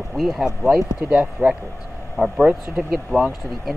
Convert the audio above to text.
We have life-to-death records. Our birth certificate belongs to the